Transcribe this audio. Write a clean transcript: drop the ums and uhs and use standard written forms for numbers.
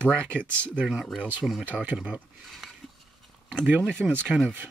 Brackets. They're not rails. What am I talking about? The only thing that's kind of